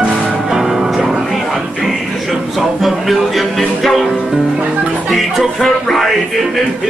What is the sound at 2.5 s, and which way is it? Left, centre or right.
Speech, centre.